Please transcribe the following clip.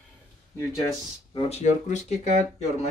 You just load your Krusky card, your